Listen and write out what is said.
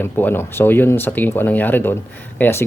Po ano. So yun sa tingin ko ang nangyari doon. Kaya